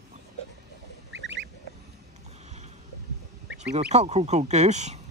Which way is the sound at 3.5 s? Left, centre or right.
Right.